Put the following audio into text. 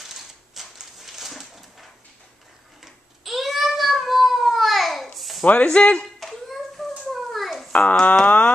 Animals. What is it? Animals.